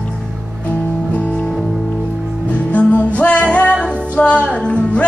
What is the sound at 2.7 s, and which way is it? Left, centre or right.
Music, left.